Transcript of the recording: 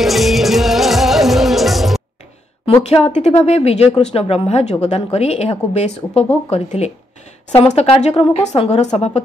ମୁଖ୍ୟ ଅତିଥି ଭାବେ ବିଜୟକୃଷ୍ଣ ବ୍ରହ୍ମା ଯୋଗଦାନ କରି ଏହାକୁ ବେଶ୍ ଉପଭୋଗ କରିଥିଲେ। ସମସ୍ତ କାର୍ଯ୍ୟକ୍ରମକୁ ସଂଘର ସଭାପତି।